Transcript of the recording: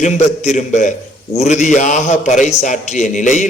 திரும்ப திரும்ப உறுதியாக பறைசாற்றிய நிலையில்.